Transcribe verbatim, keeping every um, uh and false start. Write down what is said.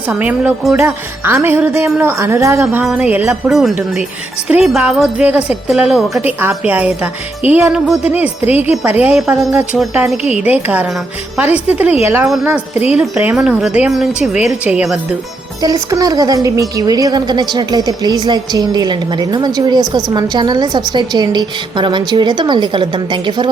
సమయంలో కూడా ఆమె హృదయంలో అనురాగ భావన ఎల్లప్పుడూ ఉంటుంది. స్త్రీ భావోద్వేగ శక్తులలో ఒకటి ఆప్యాయత. ఈ అనుభూతిని స్త్రీకి పర్యాయపదంగా చూడటానికి ఇదే కారణం. పరిస్థితులు ఎలా ఉన్నా స్త్రీలు ప్రేమను హృదయం నుంచి వేరు చేయవద్దు. తెలుసుకున్నారు కదండి. మీకు ఈ వీడియో కనుక నచ్చినట్లయితే ప్లీజ్ లైక్ చేయండి. ఇలాంటి మరెన్నో మంచి వీడియోస్ కోసం మన ఛానల్ని సబ్స్క్రైబ్ చేయండి. మరో మంచి వీడియోతో మళ్ళీ కలుద్దాం. Thank you for.